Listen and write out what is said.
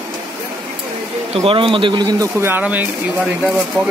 তো গরমের মধ্যে এগুলো কিন্তু খুবই আরামে।